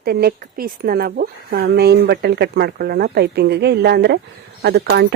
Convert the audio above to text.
ಮತ್ತು ನೆಕ್ ಪೀಸ್ನ ನಾವು main ಬಟ್ಟೆಲಿ cut ಮಾಡ್ಕೊಳ್ಳೋಣ ಪೈಪಿಂಗಿಗೆ, ಇಲ್ಲಾಂದರೆ ಅದು.